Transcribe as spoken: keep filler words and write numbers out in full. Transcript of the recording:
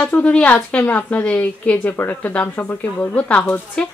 চৌধুরী। আজকে আমি আপনাদেরকে যে প্রোডাক্টের দাম সম্পর্কে বলবো তা হচ্ছে।